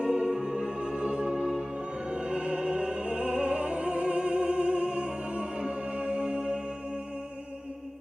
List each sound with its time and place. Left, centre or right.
0.0 s music: right
2.0 s opera: right